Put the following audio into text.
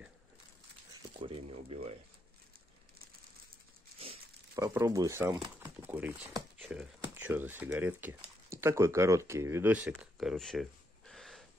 Что курение убивает. Попробую сам покурить. Чё за сигаретки? Такой короткий видосик. Короче,